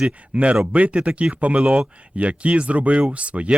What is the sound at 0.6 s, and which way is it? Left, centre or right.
Speech, right.